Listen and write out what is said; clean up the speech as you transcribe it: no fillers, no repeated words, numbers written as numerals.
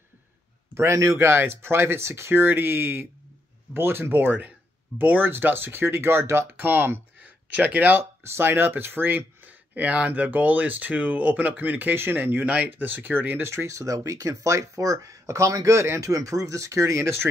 Brand new, guys, private security bulletin board, boards.securityguard.com. Check it out, sign up, it's free. And the goal is to open up communication and unite the security industry so that we can fight for a common good and to improve the security industry.